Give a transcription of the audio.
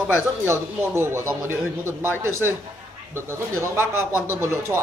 Về rất nhiều những model của dòng địa hình Mountain Bike XTC được rất nhiều các bác quan tâm và lựa chọn.